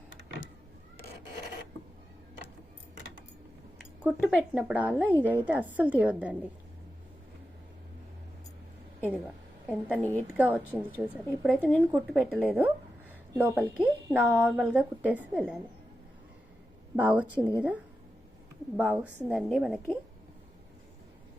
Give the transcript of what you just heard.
కుట్టు పెట్టినప్పుడల్లా ఇదైతే అస్సలు తీయొద్దండి. ఇదిగో ఎంత నీట్గా వచ్చింది చూసారు. ఇప్పుడైతే నేను కుట్టు పెట్టలేదు, లోపలికి నార్మల్గా కుట్టేసి వెళ్ళాను. బాగా వచ్చింది కదా, బాగా వస్తుందండి మనకి.